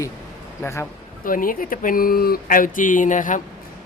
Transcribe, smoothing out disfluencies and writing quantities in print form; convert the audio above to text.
นะครับ ตัวนี้ก็จะเป็น LG นะครับ